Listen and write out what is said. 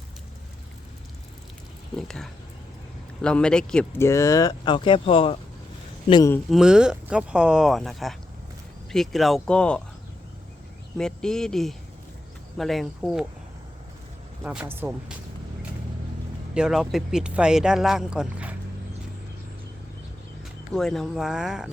นี่ค่ะ เราไม่ได้เก็บเยอะ เอาแค่พอ หนึ่งมื้อก็พอนะคะ พริกเราก็ เม็ดดีดี แมลงภู่ มาผสม เดี๋ยวเราไปปิดไฟด้านล่างก่อนค่ะ กล้วยน้ำว้า